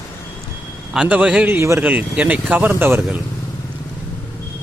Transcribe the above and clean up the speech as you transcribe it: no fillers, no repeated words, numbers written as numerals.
அந்த வகையில் இவர்கள் என்னை கவர்ந்தவர்கள்.